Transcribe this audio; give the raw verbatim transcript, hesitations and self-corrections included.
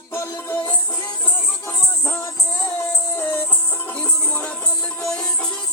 Call রয়েছে জগৎ মাঝারে, ইঁদুর মরা কল রয়েছে।